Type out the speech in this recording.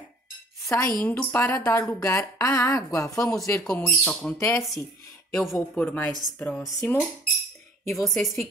saindo para dar lugar à água. Vamos ver como isso acontece? Eu vou por mais próximo e vocês